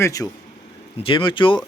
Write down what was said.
Jimmy Choo.